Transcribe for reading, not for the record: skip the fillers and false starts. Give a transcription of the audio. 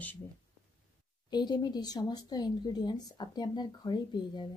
আসবে। এই রেমেডির সমস্ত ইনগ্রিডিয়েন্টস আপনি আপনার ঘরেই পেয়ে যাবেন।